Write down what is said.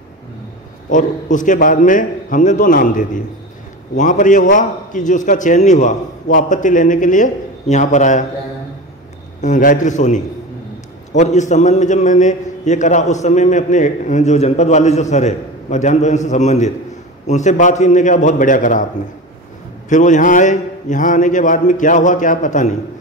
और उसके बाद में हमने दो नाम दे दिए। वहाँ पर यह हुआ कि जो उसका चयन नहीं हुआ वो आपत्ति लेने के लिए यहाँ पर आया गायत्री सोनी। और इस संबंध में जब मैंने ये करा, उस समय में अपने जो जनपद वाले जो सर है मध्याह्न भोजन से संबंधित, उनसे बात हुई, उन्होंने कहा बहुत बढ़िया करा आपने। फिर वो यहाँ आए, यहाँ आने के बाद में क्या हुआ क्या पता नहीं।